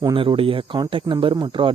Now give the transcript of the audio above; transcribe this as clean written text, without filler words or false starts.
ஓனருடைய contact number மற்றும்